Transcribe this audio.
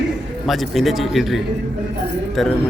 माझी पेंद्याची एंट्री. तर.